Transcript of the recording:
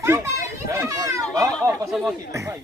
Ó, passa a mão aqui, vai.